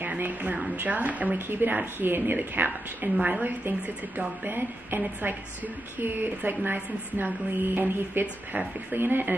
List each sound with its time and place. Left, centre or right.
0.2 s a woman's voice: right